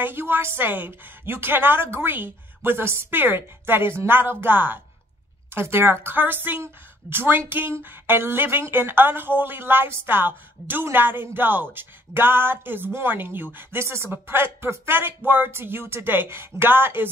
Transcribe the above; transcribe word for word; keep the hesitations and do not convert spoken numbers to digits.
You are saved, you cannot agree with a spirit that is not of God. If there are cursing, drinking, and living an unholy lifestyle, do not indulge. God is warning you. This is a prophetic word to you today. God is